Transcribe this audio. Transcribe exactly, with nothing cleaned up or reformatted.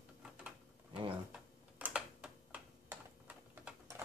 Hang on.